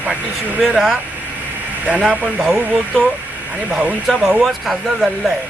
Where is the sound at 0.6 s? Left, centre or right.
Centre.